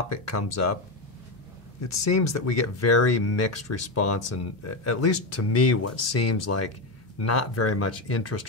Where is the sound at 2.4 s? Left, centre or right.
Left.